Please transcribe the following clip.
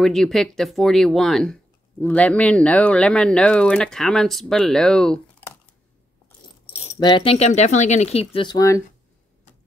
Would you pick the 41? Let me know in the comments below. But I think I'm definitely going to keep this one.